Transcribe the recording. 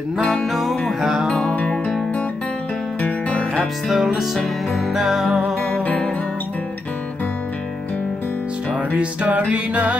Not know how. Perhaps they'll listen now. Starry, starry night.